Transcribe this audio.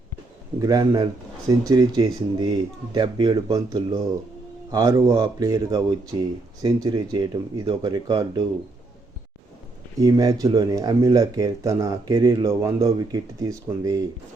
గ్రానర్ century చేసింది 77 బంతుల్లో. ఆరవ ప్లేయర్గా వచ్చి సెంచరీ చేయడం ఇది ఒక రికార్డు. ఈ మ్యాచ్లోనే అమీలియా కెర్ తన కెరీర్లో 100వ వికెట్ తీసుకుంది.